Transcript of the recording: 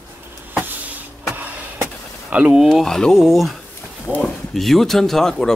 Hallo. Hallo. Guten Tag oder